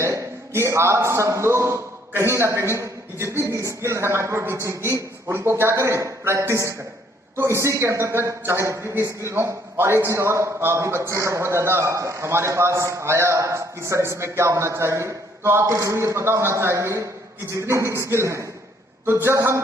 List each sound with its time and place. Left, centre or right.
0.0 s a man's voice: right